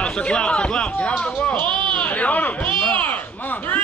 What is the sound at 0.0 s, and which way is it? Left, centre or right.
Speech, left.